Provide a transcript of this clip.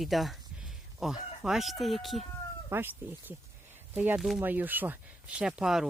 Да. О, бачите, які, бачите, які. То я думаю, що ще пару.